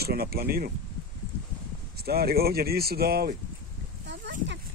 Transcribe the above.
Na planinu. Stari ovdje nisu dali.